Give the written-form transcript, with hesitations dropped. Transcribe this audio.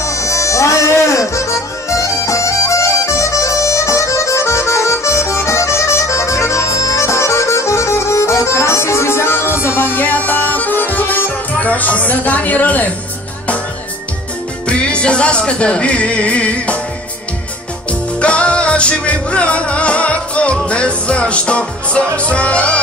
Айде! От Краси специално за Бангеята, за Дани Рълев, за Зашката. Кажи ми, братко, не защо съм сам.